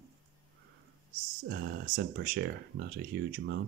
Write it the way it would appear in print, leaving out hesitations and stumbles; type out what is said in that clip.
Cent per share, not a huge amount.